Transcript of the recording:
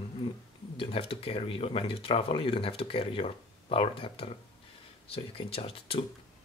You don't have to carry, when you travel, you don't have to carry your power adapter, so you can charge two.